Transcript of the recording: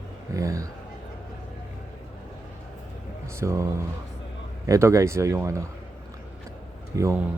Ayan. So, eto guys, so yung ano, yung